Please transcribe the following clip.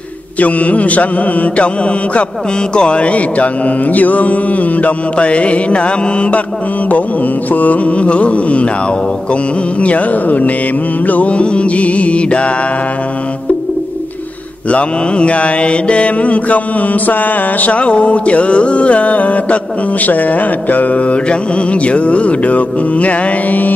Chúng sanh trong khắp cõi trần dương, đông tây nam bắc bốn phương hướng nào cũng nhớ niệm luôn Di Đà. Lòng ngày đêm không xa sáu chữ, tất sẽ trừ rắn giữ được ngay.